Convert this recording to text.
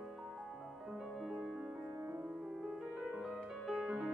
(no speech)